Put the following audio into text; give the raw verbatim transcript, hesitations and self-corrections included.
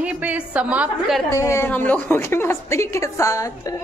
यहीं पे समाप्त करते हैं हम लोगों की मस्ती के साथ।